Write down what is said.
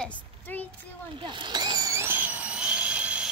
3, 2, 1, go.